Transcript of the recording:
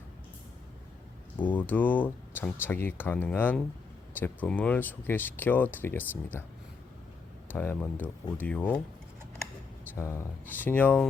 모두 장착이 가능한 제품을 소개시켜 드리겠습니다. 다이아몬드 오디오. 자, 신형.